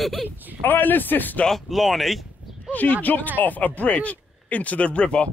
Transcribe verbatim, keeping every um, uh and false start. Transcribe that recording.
Isla's sister, Lani, she jumped off a bridge into the river.